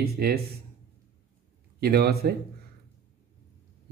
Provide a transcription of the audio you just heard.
S কি দেওয়া আছে?